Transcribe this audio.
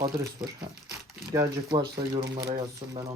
Adres var. Ha. Gelecek varsa yorumlara yazsın, ben.